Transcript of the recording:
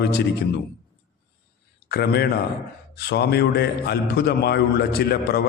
ിച്ചിരിക്കുന്നു. ക്രമേണ സ്വാമിയുടെ അത്ഭുതമായുള്ള ചില.